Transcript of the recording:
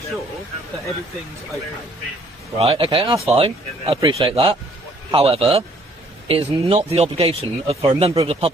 Sure that everything's okay. Right, okay, that's fine. I appreciate that. However, it is not the obligation for a member of the public.